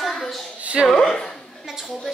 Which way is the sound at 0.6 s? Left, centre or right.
Right.